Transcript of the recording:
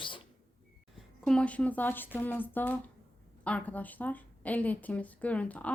Kumaşımızı açtığımızda arkadaşlar elde ettiğimiz görüntü.